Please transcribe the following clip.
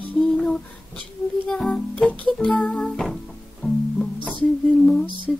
日の準備ができた。もうすぐもうすぐ。